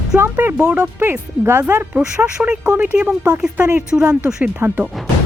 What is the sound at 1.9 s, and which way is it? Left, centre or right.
Speech, centre.